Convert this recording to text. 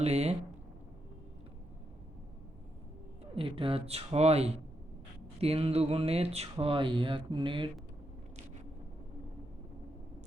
এটা 6, 3 দুগুণে 6, 1 মিনিট।